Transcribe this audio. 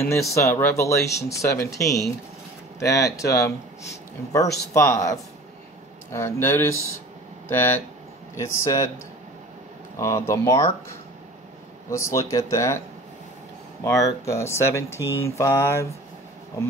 In this Revelation 17, that in verse 5, notice that it said the mark. Let's look at that. Mark 17:5. A